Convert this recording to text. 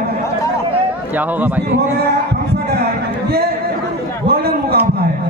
क्या होगा भाई, देखते हैं। ये गोल्डन मुकाबला है।